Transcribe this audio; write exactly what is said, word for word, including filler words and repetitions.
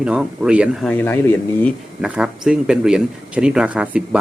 พี่น้องเหรียญไฮไลท์เหรียญนี้นะครับซึ่งเป็นเหรียญชนิดราคา สิบ บาท